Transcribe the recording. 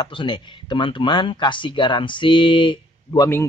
nih. Teman-teman kasih garansi 2 minggu.